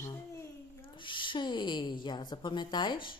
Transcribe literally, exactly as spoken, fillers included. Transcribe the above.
Шия. Шия. Запам'ятаєш?